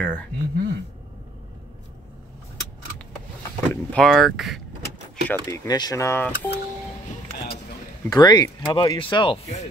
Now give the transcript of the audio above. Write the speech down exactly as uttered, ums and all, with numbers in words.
Mm-hmm. Put it in park, shut the ignition off. Great, how about yourself? Good.